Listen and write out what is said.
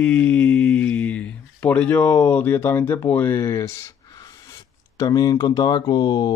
Y por ello directamente pues también contaba con.